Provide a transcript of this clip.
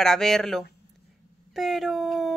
Para verlo. Pero...